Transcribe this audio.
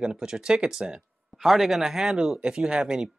Going to put your tickets in? How are they going to handle if you have any